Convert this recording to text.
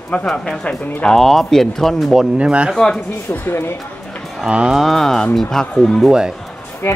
มาสลับแทนใส่ตรงนี้ได้ อ๋อ เปลี่ยนท่อนบนใช่ไหม แล้วก็ที่พีคสุดคืออันนี้ อ๋อมีผ้าคลุมด้วย